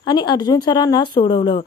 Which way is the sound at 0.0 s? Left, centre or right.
Centre.